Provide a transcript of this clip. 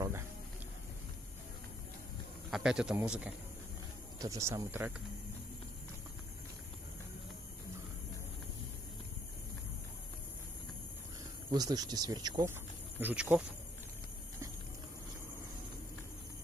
Опять эта музыка. Тот же самый трек. Вы слышите сверчков, жучков.